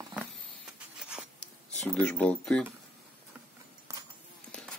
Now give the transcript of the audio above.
Сюди ж болти.